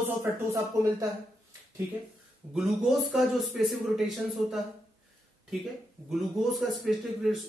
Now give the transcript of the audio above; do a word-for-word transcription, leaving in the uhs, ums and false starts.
और फ्रक्टोज आपको मिलता है, ठीक है। ग्लूकोज का जो स्पेसिफिक रोटेशन होता है, ठीक है, ग्लूकोज का स्पेसिफिक।